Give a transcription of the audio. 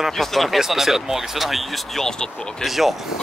Den här plattan är speciell. Just den här plattan är väldigt magisk, för den har just jag stått på, okej? Ja.